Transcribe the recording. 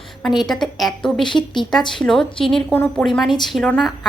মানে এটাতে এত বেশি তিতা ছিল, চিনির কোনো পরিমাণই ছিল না।